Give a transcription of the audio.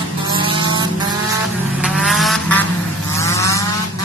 (no speech)